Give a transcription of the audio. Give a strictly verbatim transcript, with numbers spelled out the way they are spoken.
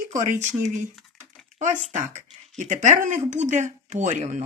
І коричневій. Ось так. І тепер у них буде порівну.